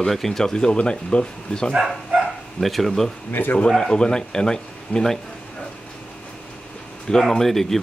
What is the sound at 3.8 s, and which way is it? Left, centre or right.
Speech, centre.